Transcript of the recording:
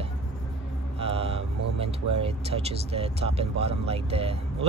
moment where it touches the top and bottom, like the